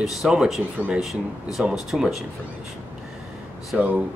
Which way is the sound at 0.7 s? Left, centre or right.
Right.